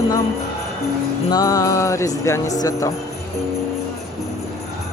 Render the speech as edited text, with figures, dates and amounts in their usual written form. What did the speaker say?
Нам на Різдвяні свята.